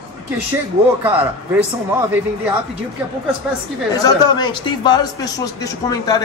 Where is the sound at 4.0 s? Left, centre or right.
Centre.